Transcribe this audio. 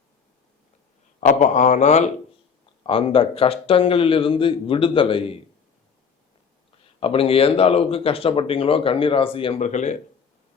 அப்ப ஆனால் அந்த கஷ்டங்களிலிருந்து விடுதலை. அப்ப நீங்க எந்த அளவுக்கு கஷ்டப்பட்டீங்களோ கன்னிராசி என்பர்களே,